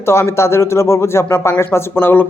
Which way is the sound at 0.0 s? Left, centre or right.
Left.